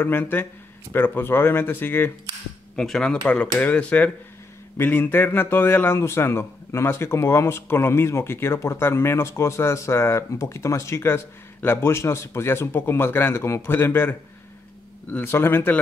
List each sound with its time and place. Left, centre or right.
0.0 s speech: left
2.7 s speech: centre; by 14.1 s left
15.2 s speech: left